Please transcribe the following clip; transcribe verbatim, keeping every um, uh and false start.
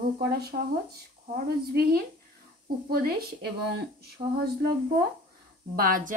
করা সহজ, খরচবিহীন উপদেশ এবং সহজলভ্য বাজার।